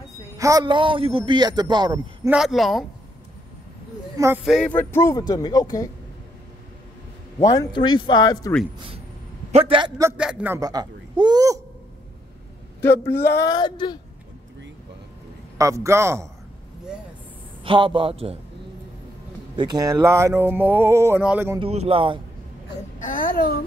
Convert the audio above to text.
How long you gonna be at the bottom? Not long. My favorite, prove it to me. Okay. 1353. Look that number up. Woo! The blood 1353 of God. Yes. How about that? They can't lie no more, and all they're gonna do is lie. And Adam.